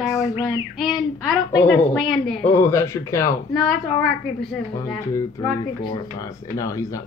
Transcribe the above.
I always win. And I don't think that's landed. Oh, that should count. No, that's all rock, paper, scissors. 1, 2, 3, 4, 5, 6. No, he's not.